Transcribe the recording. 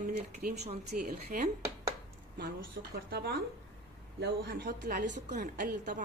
من الكريم شانتيه الخام، معلوش سكر طبعا، لو هنحط اللي عليه سكر هنقلل طبعا.